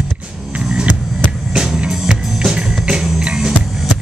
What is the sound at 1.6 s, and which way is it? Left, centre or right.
Music, centre.